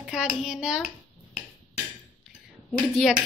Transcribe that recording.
بەکارهێنا وردیەک.